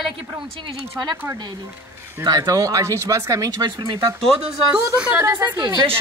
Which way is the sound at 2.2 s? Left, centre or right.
Right.